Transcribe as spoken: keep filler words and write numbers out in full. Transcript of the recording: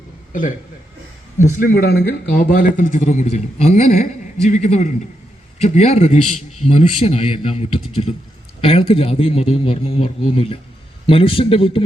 അല്ലേ? മുസ്ലിം വീടാണെങ്കിൽ കാബാലയത്തിന്റെ ചിത്രം കൊണ്ട് ചെല്ലും. അങ്ങനെ ജീവിക്കുന്നവരുണ്ട്. പക്ഷെ പി ആർ രതീഷ് മനുഷ്യനായി എല്ലാ മുറ്റത്തും ചെല്ലുന്നു. അയാൾക്ക് ജാതിയും മതവും വർണ്ണവും വർഗവും ഒന്നുമില്ല. മനുഷ്യന്റെ വീട്ടു.